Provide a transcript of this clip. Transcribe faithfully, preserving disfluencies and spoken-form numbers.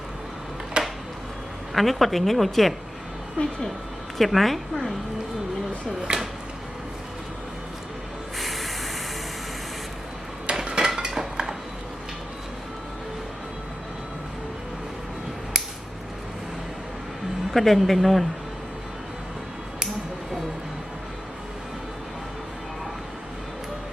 อันนี้กดอย่างนี้หนูเจ็บ ไม่เจ็บ เจ็บไหม ไม่หนูไม่รู้สึกเลย กระเด็นไปโน่น